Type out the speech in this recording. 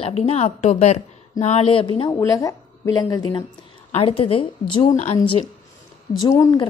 அப்படின்னா அக்டோபர், 4 அப்படின்னா உலக விலங்குகள் தினம். அடுத்தது ஜூன் 5. ஜூன்கிற.